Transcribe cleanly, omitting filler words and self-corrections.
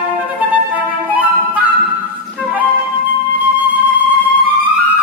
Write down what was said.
(no speech)